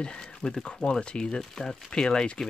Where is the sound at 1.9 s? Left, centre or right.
Left.